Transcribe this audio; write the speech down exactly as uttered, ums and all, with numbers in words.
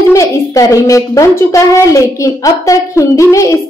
में इसका रीमेक बन चुका है, लेकिन अब तक हिंदी में इस।